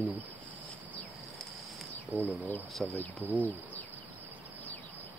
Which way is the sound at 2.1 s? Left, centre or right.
Right.